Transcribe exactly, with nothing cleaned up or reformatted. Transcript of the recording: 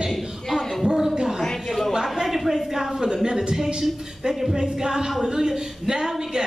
On the Word of God. Thank you, Lord. Well, I thank and praise God for the meditation. Thank and praise God. Hallelujah. Now we got.